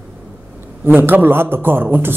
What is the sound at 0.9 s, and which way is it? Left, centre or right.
A man's voice, right.